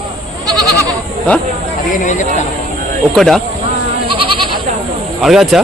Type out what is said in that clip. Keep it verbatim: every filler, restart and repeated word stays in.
ఆ? ఒక్కటా? అడగచ్చా?